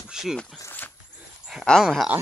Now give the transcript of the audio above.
Shoot. I don't know how.